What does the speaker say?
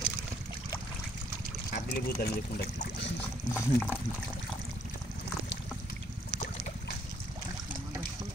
হাত দিলে বুঝতে পারবেন যে কোনটা কি।